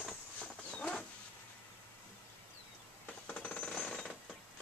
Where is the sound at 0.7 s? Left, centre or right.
Centre.